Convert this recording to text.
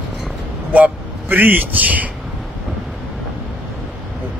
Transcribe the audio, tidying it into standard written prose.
Wa preach.